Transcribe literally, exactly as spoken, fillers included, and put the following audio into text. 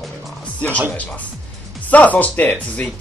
思います。よろしくお願いします。さあ、そして続いて。